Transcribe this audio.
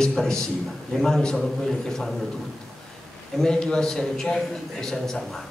Espressiva. Le mani sono quelle che fanno tutto. È meglio essere ciechi che senza mani.